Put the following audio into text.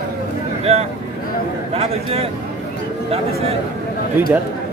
দুই দাঁত।